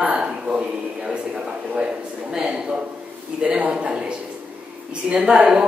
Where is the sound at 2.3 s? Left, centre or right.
Centre.